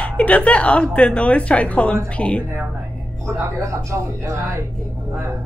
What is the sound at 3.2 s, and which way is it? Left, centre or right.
Speech, right.